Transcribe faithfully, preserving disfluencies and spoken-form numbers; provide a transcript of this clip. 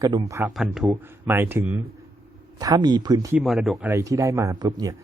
กดุมภพันธุ หมายถึง ถ้ามีพื้นที่มรดกอะไรที่ได้มาปุ๊บเนี่ย